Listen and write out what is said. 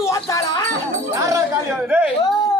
ஓத்தாளா? யாரா காளி டேய்?